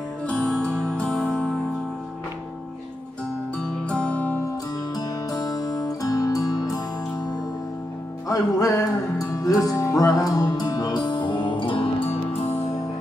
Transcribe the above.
I wear this crown of thorns.